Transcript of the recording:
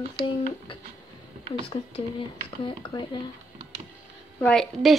I think I'm just going to do this quick right there. Right, this.